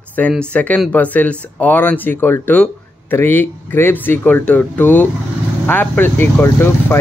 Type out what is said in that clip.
Then second puzzles, orange equal to 3, grapes equal to 2, apple equal to 5.